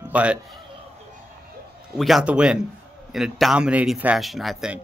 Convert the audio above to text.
But we got the win in a dominating fashion, I think.